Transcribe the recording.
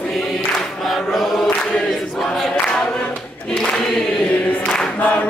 Me if my robe is white, I will hear. If my